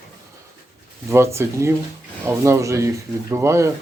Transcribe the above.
20 днів, а вона вже їх відбиває.